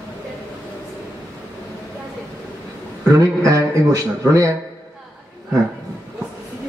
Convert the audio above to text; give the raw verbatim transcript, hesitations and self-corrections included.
Rolling and emotional. Rolling and হ্যাঁ।